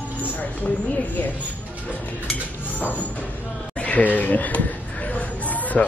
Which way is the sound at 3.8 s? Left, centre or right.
Left.